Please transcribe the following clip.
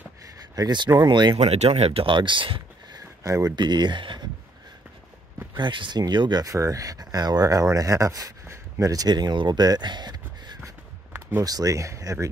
I guess normally when I don't have dogs, I would be practicing yoga for an hour, hour and a half, meditating a little bit, mostly every